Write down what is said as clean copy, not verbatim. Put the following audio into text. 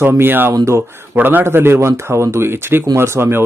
ಸ್ವಾಮಿಯ ಒಂದು ಒಡನಾಟದಲ್ಲಿರುವಂತಹ ಒಂದು HD Kumaraswamy.